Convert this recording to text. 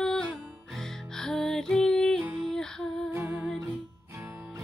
Hare Hare.